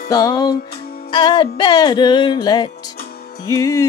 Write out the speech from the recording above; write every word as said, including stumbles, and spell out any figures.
Thought I'd better let you.